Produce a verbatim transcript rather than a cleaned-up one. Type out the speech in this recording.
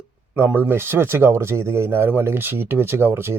നമ്മൾ മെഷ് വെച്ച് കവർ ചെയ്ത് കഴിഞ്ഞാലും അല്ലെങ്കിൽ ഷീറ്റ് വെച്ച് കവർ ചെയ്ത്.